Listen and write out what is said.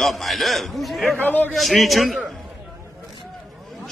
Yo, mayli. Shuning uchun.